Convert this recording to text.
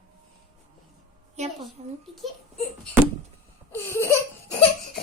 Yap bakalım. 2.